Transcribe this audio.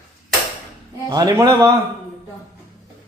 ആലിമോളെ വാ. കേട്ടോ.